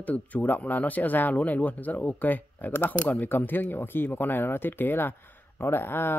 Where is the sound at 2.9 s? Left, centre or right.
Centre.